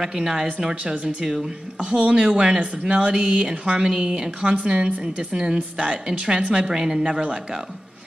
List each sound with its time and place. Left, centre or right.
0.0 s speech: right